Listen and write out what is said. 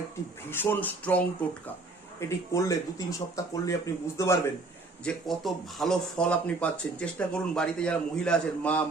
একটি ভীষণ স্ট্রং টোটকা। এটি করলে 2-3 সপ্তাহ করলে আপনি বুঝতে পারবেন যে কত ভালো ফল আপনি পাচ্ছেন। চেষ্টা করুন বাড়িতে যারা মহিলা আছেন, মা,